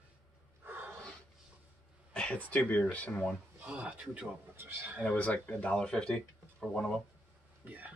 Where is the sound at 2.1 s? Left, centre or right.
Centre.